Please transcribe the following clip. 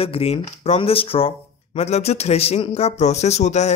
The grain from the straw. मतलब जो threshing का प्रोसेस होता है।